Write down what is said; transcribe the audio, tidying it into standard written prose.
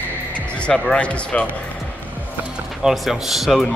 This is how Berankis felt. Honestly, I'm so in